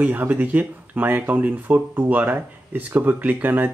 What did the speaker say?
यहाँ पे देखिए my account info 2 आ रहा है, इसके ऊपर क्लिक करना है।